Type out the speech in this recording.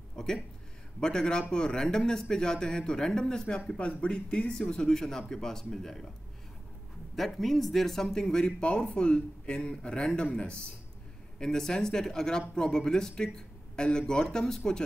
Okay, but अगर आप randomness पे जाते हैं तो रैंडमनेस में आपके पास बड़ी तेज़ी से वो सोल्यूशन आपके पास मिल जाएगा। That means there something very powerful in randomness, in the sense that अगर आप प्रोबेबिलिस्टिक एल्गोरिथम्स को